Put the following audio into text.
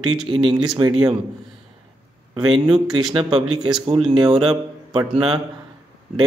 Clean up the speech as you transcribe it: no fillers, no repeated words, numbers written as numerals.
Teach in English medium. Venue Krishna Public School, Neora, Patna.